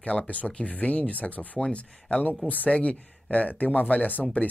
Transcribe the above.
Aquela pessoa que vende saxofones, ela não consegue ter uma avaliação precisa.